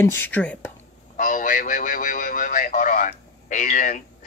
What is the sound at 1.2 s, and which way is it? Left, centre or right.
Radio, left.